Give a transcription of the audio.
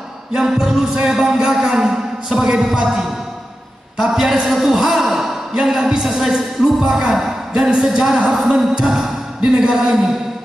Yang perlu saya banggakan sebagai bupati. Tapi ada satu hal yang nggak bisa saya lupakan dan sejarah harus mencatat di negara ini.